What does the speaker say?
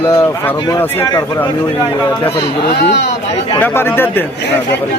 ফার্মও আছে, তারপরে আমি ওই ব্যাপারী করে দিই। ব্যাপারীদের দেন? হ্যাঁ, ব্যাপারী।